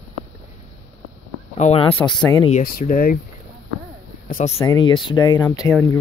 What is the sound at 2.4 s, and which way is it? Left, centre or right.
Speech, left.